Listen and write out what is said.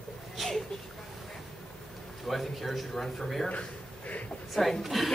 Do I think Karen should run for mayor? Sorry.